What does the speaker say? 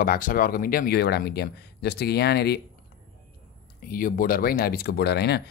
भाग सबै अर्को मिडियम, यो एउटा मिडियम। जस्तै कि यहाँनिर यो बोर्डर भयो, यिनीहरू बिचको बोर्डर होइन।